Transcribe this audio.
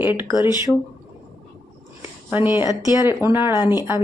Add કરીશું. અને અત્યારે ઉનાળાની આવી.